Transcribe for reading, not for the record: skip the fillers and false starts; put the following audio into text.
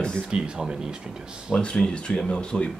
50 is how many syringes? One syringe is 3 ml, so it